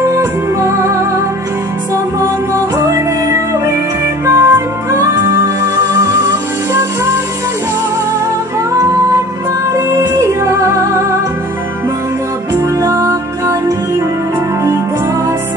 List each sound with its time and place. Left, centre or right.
0.1 s music: right
2.1 s music: right
4.3 s music: right
9.8 s music: right
12.8 s music: right